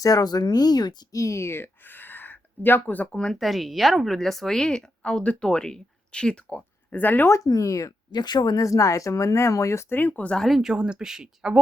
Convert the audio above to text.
Все розуміють і дякую за коментарі. Я роблю для своєї аудиторії чітко. Зальотні, якщо ви не знаєте мене, мою сторінку, взагалі нічого не пишіть. Або